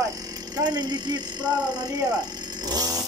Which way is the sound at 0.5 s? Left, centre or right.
Right.